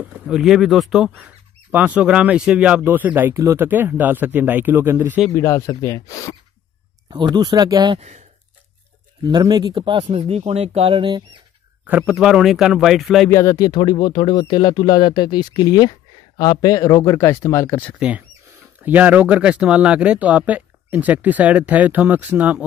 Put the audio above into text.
और ये भी दोस्तों 500 ग्राम है, इसे भी आप 2 से 2.5 किलो तक डाल सकते हैं, 2.5 किलो के अंदर इसे भी डाल सकते हैं। और दूसरा क्या है, नरमे की कपास नज़दीक होने के कारण, खरपतवार होने के कारण वाइट फ्लाई भी आ जाती है, थोड़ी बहुत तेला तुला आ जाता है, तो इसके लिए आप रोगर का इस्तेमाल कर सकते हैं। या रोगर का इस्तेमाल ना करें तो आप इंसेक्टिसाइड थायोथोमक्स नाम।